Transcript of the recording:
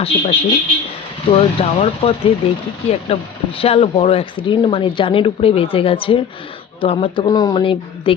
আশেপাশেই। তো যাওয়ার পথে দেখি কি একটা বিশাল বড় অ্যাক্সিডেন্ট, মানে জানের উপরে বেঁচে গেছে। তো আমার তো কোনো মানে।